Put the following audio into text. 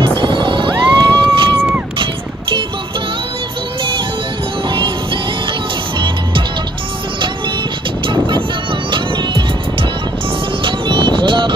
Keep on falling for me, I love the way you feel. I came here to drop some money, dropping all my money, drop some money. Wala.